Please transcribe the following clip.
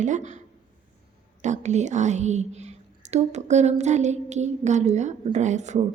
टाकले आहे. तूप गरम झाले की घालूया ड्रायफ्रूट.